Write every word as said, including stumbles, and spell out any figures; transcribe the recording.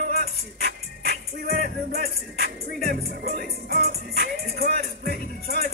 No option. We ran the black shit. Green diamonds, my Rolex is options. This card is black, you can charge.